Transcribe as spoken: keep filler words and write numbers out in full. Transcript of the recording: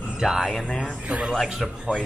Dye in there, a little extra poison.